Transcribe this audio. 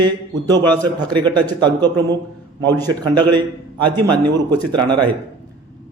उद्धव बाळासाहेब ठाकरे गटाचे तालुका प्रमुख माऊली शेठ खंडागळे आदी मान्यवर उपस्थित राहणार आहेत.